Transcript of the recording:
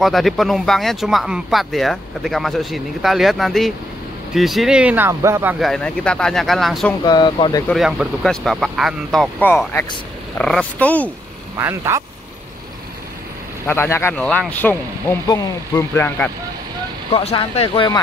Tadi penumpangnya cuma 4 ya ketika masuk sini. Kita lihat nanti di sini nambah apa enggak ini. Kita tanyakan langsung ke kondektur yang bertugas, Bapak Antoko ex Restu. Mantap. Kita tanyakan langsung mumpung belum berangkat. Kok santai kowe, Mas?